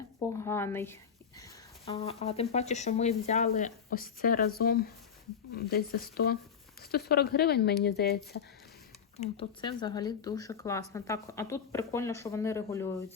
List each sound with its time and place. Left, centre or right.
0.3 s speech: centre; by 8.4 s left
9.2 s speech: centre